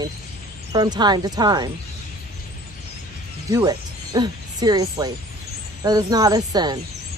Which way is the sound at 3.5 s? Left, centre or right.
Centre.